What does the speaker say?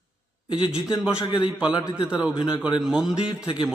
এই যে জিতেন বসাকের এই পালাটিতে তারা অভিনয় করেন মন্দির থেকে।